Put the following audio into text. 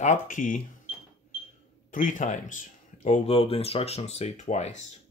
Up key 3 times, although the instructions say twice.